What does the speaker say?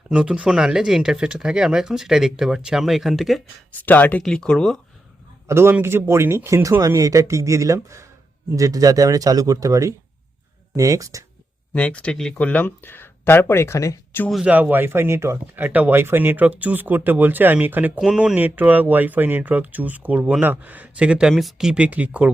নতুন ফোন আনলে যে ইন্টারফেসটা থাকে, আমরা এখন সেটাই দেখতে পাচ্ছি। আমরা এখান থেকে স্টার্টে ক্লিক করব। আদৌ আমি কিছু পড়িনি, কিন্তু আমি এটা টিক দিয়ে দিলাম যাতে আমরা চালু করতে পারি। নেক্সটে ক্লিক করলাম। তারপর এখানে choose a wifi network, একটা wifi network choose করতে বলছে। আমি এখানে কোনো wifi network choose করব না, সেক্ষেত্রে আমি স্কিপে ক্লিক করব।